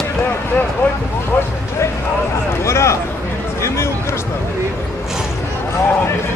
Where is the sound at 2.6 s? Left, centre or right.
Left.